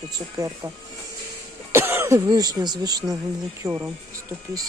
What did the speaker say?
Цукерка. Вишня з вишневим ликером 150.